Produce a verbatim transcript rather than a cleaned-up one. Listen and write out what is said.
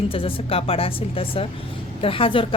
जसं कापड असेल तसं. तर हा जर.